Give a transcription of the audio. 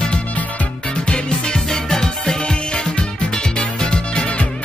Can you see the dancing?